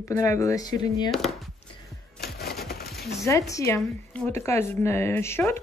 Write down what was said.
Понравилось или нет. Затем вот такая зубная щетка.